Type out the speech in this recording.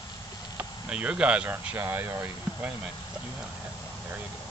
Now you guys aren't shy, are you? Wait a minute. You haven't had one. There you go.